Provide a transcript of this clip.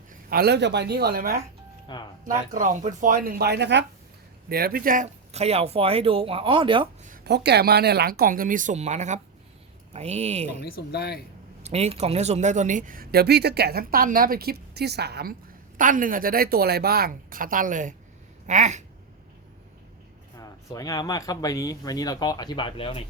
เริ่มจากใบนี้ก่อนเลยไหม หน้ากล่องเป็นฟอยล์หนึ่งใบนะครับ เดี๋ยวพี่จะเขย่าฟอยล์ให้ดูอ๋อเดี๋ยวพอแกะมาเนี่ยหลังกล่องจะมีสุ่มมานะครับนี่ กล่องนี้สุ่มได้ นี่กล่องนี้สุ่มได้ตัวนี้ เดี๋ยวพี่จะแกะทั้งตั้นนะเป็นคลิปที่3ตั้นหนึ่งอาจจะได้ตัวอะไรบ้างคาตั้นเลยอ่ะ สวยงามมากครับใบนี้ใบนี้เราก็อธิบายไปแล้วใน